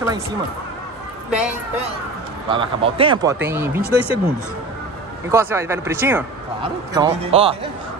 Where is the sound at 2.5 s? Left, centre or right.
Centre.